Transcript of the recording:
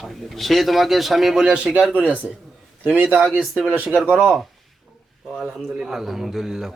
সে তোমাকে স্বামী বলিয়া স্বীকার করিয়াছে, তুমি তাহাকে স্ত্রী বলিয়া স্বীকার করো? আলহামদুলিল্লাহ। আলহামদুলিল্লাহ।